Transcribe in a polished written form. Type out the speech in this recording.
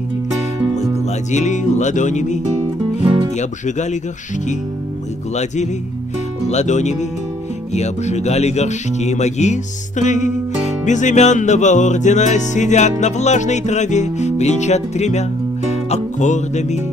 Мы гладили ладонями и обжигали горшки, мы гладили ладонями и обжигали горшки. Магистры безымянного ордена сидят на влажной траве, бренчат тремя аккордами.